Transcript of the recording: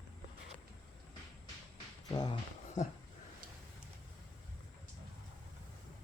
Wow.